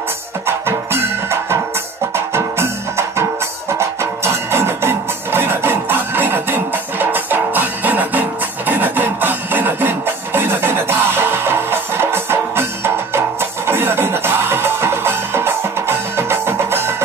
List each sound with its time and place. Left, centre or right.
0.5 s music: right